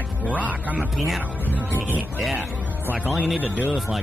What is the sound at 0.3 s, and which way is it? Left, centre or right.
Speech, right.